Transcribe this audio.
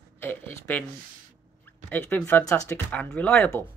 It's been fantastic and reliable.